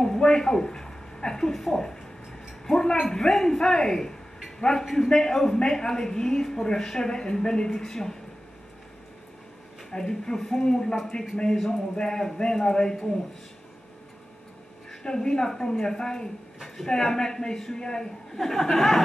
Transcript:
Voix haute, à toute forte, pour la grande fête, tu venais ave mé à l'église pour recevoir une bénédiction. Et du profond de la petite maison en verre vint la réponse. J'étais oui la première fête, j'étais à mettre mes souliers.